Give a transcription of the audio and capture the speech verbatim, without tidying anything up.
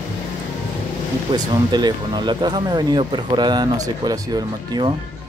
Y pues un teléfono. La caja me ha venido perforada, no sé cuál ha sido el motivo.